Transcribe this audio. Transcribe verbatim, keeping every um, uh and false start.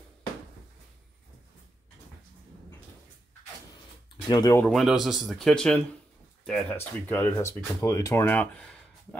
You know, the older windows, this is the kitchen. That has to be gutted, has to be completely torn out.